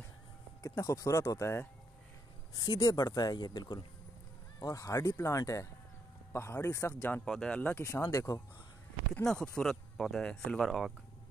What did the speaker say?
कितना खूबसूरत होता है, सीधे बढ़ता है ये बिल्कुल, और हार्डी प्लांट है, पहाड़ी सख्त जान पौधा है। अल्लाह की शान देखो, कितना खूबसूरत पौधा है सिल्वर ऑक।